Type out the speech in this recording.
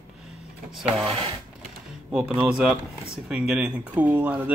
So we'll open those up, see if we can get anything cool out of